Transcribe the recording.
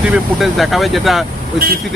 TV footage দেখাবে, যেটা ওই সিসিটিভি।